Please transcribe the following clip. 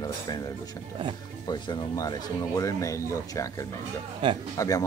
Andare a spendere 200 euro. Poi se è normale, se uno vuole il meglio, c'è anche il meglio. Abbiamo